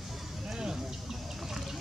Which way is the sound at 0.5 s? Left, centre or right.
Centre.